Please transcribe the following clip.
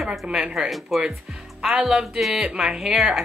I recommend HerImports. I loved it. My hair, I